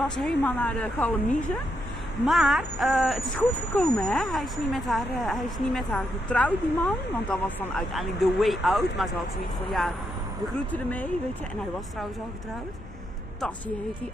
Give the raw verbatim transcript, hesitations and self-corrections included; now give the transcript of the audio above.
Was helemaal naar de gallemiezen. Maar uh, het is goed gekomen, hè. Hij is niet met haar, uh, hij is niet met haar getrouwd, die man. Want dat was dan uiteindelijk de way out. Maar ze had zoiets van, ja, de groeten ermee, weet je. En hij was trouwens al getrouwd. Tassie heet hij.